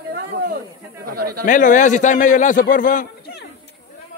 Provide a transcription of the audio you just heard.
Melo, vea si está en medio lazo, porfa.